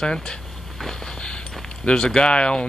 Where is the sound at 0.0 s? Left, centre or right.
Centre.